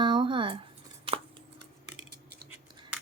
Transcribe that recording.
ค่ะ